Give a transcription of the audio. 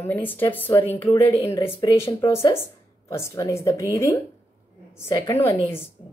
How many steps were included in respiration process? First one is the breathing. Second one is